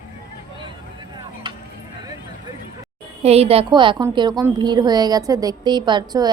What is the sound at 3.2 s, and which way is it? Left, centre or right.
A woman's voice, right.